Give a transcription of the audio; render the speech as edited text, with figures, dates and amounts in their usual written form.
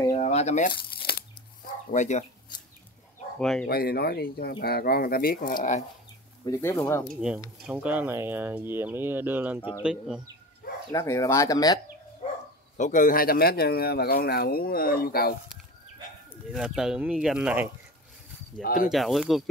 300 m. Quay chưa? Quay. Quay thì nói đi cho bà con người ta biết ai. Quay trực tiếp luôn phải không? Dạ, không có này gì mới đưa lên trực tiếp rồi. Đất này là 300 m. Thổ cư 200 m nha bà con nào muốn nhu cầu. Vậy là từ mấy ganh này. Dạ, kính chào quý cô chú.